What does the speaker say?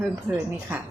เพลินๆนี่ค่ะ